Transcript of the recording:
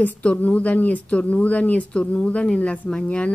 Estornudan y estornudan y estornudan en las mañanas.